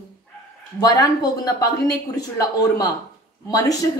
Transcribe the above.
വരാൻ പോകുന്ന പകലിനെക്കുറിച്ചുള്ള ഓർമ്മ മനുഷ്യ.